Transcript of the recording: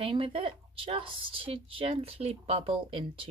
Came with it just to gently bubble into